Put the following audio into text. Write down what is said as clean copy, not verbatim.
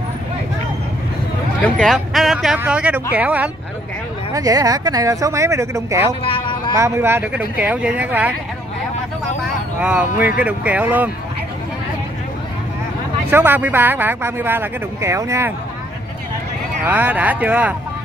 Đụng kẹo, anh cho em coi cái đụng kẹo anh. Nó vậy hả? Cái này là số mấy mới được cái đụng kẹo? 33 được cái đụng kẹo vậy nha các bạn. Nguyên cái đụng kẹo luôn. Số 33 các bạn, 33 là cái đụng kẹo nha. Đó, đã chưa?